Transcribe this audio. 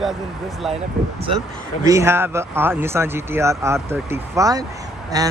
Guys, in this lineup itself, we have a Nissan GTR R35 and